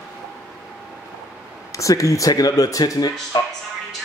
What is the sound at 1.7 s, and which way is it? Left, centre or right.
Speech, left.